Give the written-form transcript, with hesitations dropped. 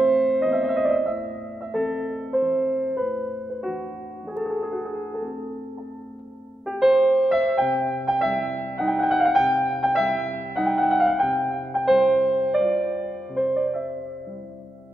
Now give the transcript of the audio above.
(no speech)